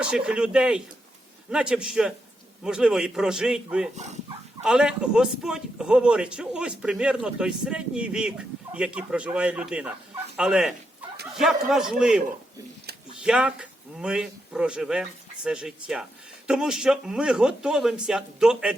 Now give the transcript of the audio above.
Наших людей, наче б ще, можливо, і прожить би. Але Господь говорить, що ось примірно той середній вік, який проживає людина. Але як важливо, як ми проживемо це життя. Тому що ми готовимося до